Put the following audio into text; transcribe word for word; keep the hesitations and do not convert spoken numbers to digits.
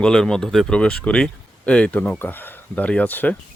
জঙ্গলের মধ্য দিয়ে প্রবেশ করি। এই তো নৌকা দাঁড়িয়ে আছে।